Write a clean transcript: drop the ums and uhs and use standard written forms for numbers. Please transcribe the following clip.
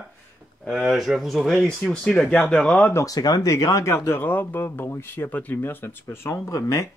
Je vais vous ouvrir ici aussi le garde-robe. Donc, c'est quand même des grands garde-robes. Bon, ici, il n'y a pas de lumière, c'est un petit peu sombre, mais